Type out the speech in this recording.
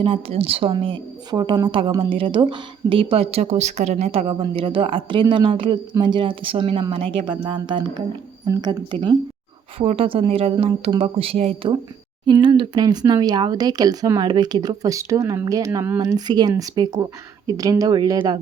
ಮಂಜುನಾಥ ಸ್ವಾಮಿ ಫೋಟೋನ ತಗೊಬಂದಿರೋದು ದೀಪ ಹಚ್ಚೋಕ್ಕೋಸ್ಕರನೇ ತಗೊಬಂದಿರೋದು. ಅದರಿಂದನಾದರೂ ಮಂಜುನಾಥ ಸ್ವಾಮಿ ನಮ್ಮ ಮನೆಗೆ ಬಂದ ಅಂತ ಅನ್ಕೊಂತೀನಿ. ಫೋಟೋ ತಂದಿರೋದು ನಂಗೆ ತುಂಬ ಖುಷಿಯಾಯಿತು. ಇನ್ನೊಂದು ಫ್ರೆಂಡ್ಸ್, ನಾವು ಯಾವುದೇ ಕೆಲಸ ಮಾಡಬೇಕಿದ್ರು ಫಸ್ಟು ನಮಗೆ ನಮ್ಮ ಮನಸ್ಸಿಗೆ ಅನ್ನಿಸ್ಬೇಕು, ಇದರಿಂದ ಒಳ್ಳೆಯದಾಗುತ್ತೆ.